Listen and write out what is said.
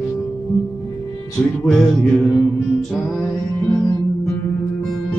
Sweet William, time and